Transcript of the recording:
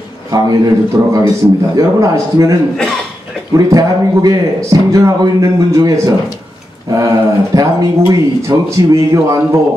강의를 듣도록 하겠습니다. 여러분 아시지만은 우리 대한민국에 생존하고 있는 분 중에서 대한민국의 정치, 외교, 안보